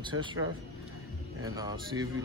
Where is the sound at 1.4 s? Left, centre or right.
Centre.